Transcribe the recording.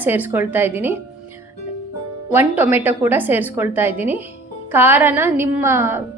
ಸೇರಿಸ್ಕೊಳ್ತಾ ಇದ್ದೀನಿ. ಒಂದು ಟೊಮೆಟೊ ಕೂಡ ಸೇರಿಸ್ಕೊಳ್ತಾ ಇದ್ದೀನಿ. ಖಾರನ ನಿಮ್ಮ